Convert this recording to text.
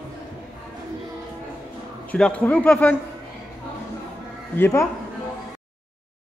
Tu l'as retrouvé ou pas, Fan? Il y est pas?